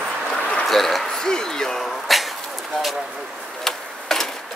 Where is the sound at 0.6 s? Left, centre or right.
Centre.